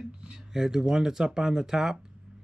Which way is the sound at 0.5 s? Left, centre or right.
Right.